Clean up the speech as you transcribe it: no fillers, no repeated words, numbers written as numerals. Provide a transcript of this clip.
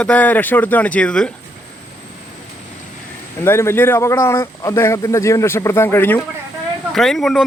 രക്ഷപ്പെടുത്തുകയാണ് ചെയ്തത്. എന്തായാലും വലിയൊരു അപകടമാണ്. അദ്ദേഹത്തിന്റെ ജീവൻ രക്ഷപ്പെടുത്താൻ കഴിഞ്ഞു. ക്രെയിൻ കൊണ്ടുവന്ന്.